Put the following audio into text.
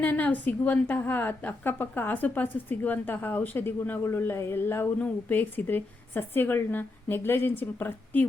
ನಾವು ಸಿಗುವಂತಹ ಅಕ್ಕಪಕ್ಕ ಆಸುಪಾಸು ಸಿಗುವಂತಹ ಔಷಧಿ ಗುಣಗಳುಳ್ಳ ಎಲ್ಲವನ್ನೂ ಉಪಯೋಗಿಸಿದರೆ ಸಸ್ಯಗಳನ್ನ ನೆಗ್ಲಿಜೆನ್ಸಿ ಪ್ರತಿ.